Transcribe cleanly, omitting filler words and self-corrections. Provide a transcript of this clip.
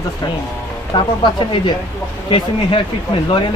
টাকা। তারপর পাচ্ছেন এই যে ট্রেসেমি hair treatment, L'Oréal.